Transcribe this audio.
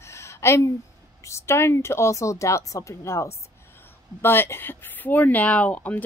I'm starting to also doubt something else. But for now, I'm